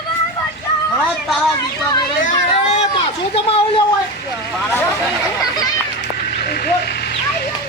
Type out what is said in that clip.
હા, તારા દીપા. એ પાછો જમાવો લે હોય. મારા.